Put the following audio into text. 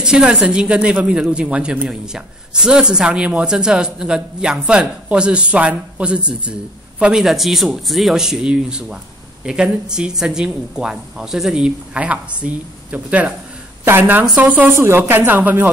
切断神经跟内分泌的路径完全没有影响。十二指肠黏膜侦测那个养分或是酸或是脂质分泌的激素，直接由血液运输啊，也跟神经无关。好，所以这里还好，C 就不对了。胆囊收缩素由肝脏分泌后。